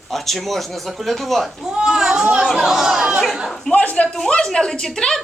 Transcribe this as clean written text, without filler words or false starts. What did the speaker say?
А чи можна заколядувати? Можна, то можна, але чи треба?